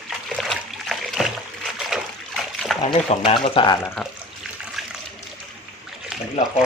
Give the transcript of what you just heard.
ล้างแค่สองน้ำก็สะอาดแล้วครับ อันนี้เราก็